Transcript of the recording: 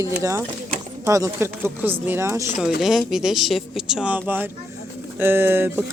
Lira. Pardon, 49 lira. Şöyle bir de şef bıçağı var. Bakın.